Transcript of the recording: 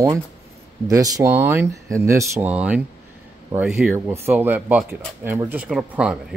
This line and this line right here will fill that bucket up, and we're just going to prime it.